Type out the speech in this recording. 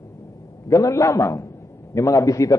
Ganun lamang. May mga bisita.